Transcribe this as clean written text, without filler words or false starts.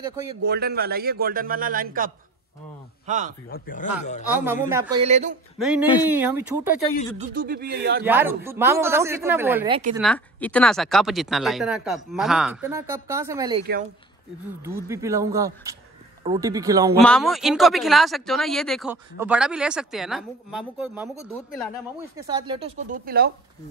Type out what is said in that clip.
देखो ये गोल्डन वाला, ये गोल्डन वाला लाइन कप। हाँ। हाँ। तो यार प्यारा हाँ। यार, आओ मामू मैं आपको ये ले दूं। नहीं नहीं, हमें छोटा चाहिए जो दूध भी पिए यार। यार मामू बताओ कितना बोल रहे हैं, कितना? इतना सा कप जितना लाइन। इतना कप मामू, हाँ। इतना कप कहाँ से मैं लेके आऊं? दूध भी पिलाऊंगा, रोटी भी खिलाऊंगा। मामू इनको भी खिला सकते हो ना, ये देखो और बड़ा भी ले सकते हैं ना। मामू को दूध पिलाना, मामू इसके साथ लेटो, इसको दूध पिलाओ।